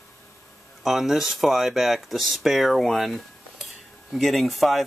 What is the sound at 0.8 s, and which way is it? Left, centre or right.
Speech, centre.